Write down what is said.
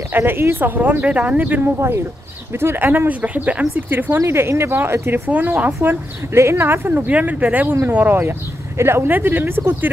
الاقيه سهران بعيد عني بالموبايل. بتقول أنا مش بحب امسك تليفوني لأن تليفونه عفوا، لأن عارفه انه بيعمل بلاوي من ورايا. الأولاد اللي مسكوا.